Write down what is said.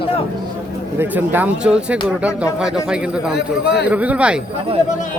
দেখছেন দাম চলছে গরুটার, দফায় দফায় কিন্তু দাম চলছে। রফিকুল ভাই।